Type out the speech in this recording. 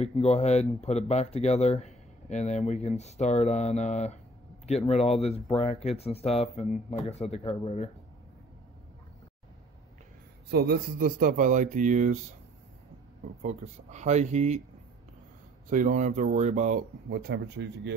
We can go ahead and put it back together, and then we can start on getting rid of all these brackets and stuff, and like I said, the carburetor. So this is the stuff I like to use. Focus high heat, so you don't have to worry about what temperatures you get.